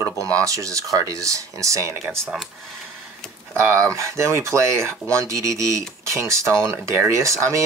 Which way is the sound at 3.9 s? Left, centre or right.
Right.